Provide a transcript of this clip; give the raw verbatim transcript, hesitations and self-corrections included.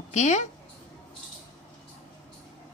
Okay.